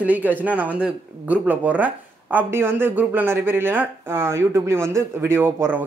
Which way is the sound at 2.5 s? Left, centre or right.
Right.